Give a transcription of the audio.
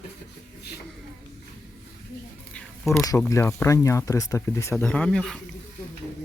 Порошок для прання 350 грамів.